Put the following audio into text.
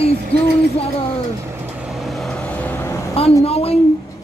These goons that are unknowing.